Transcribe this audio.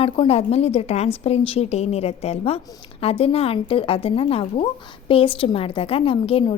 ಮಾಡ್ಕೊಂಡಾದ್ಮೇಲೆ ಇದು transparent sheet ಏನಿರುತ್ತೆ ಅಲ್ವಾ, ಅದನ್ನು ನಾವು ಪೇಸ್ಟ್ ಮಾಡಿದಾಗ ನಮಗೆ ನೋಡಿ.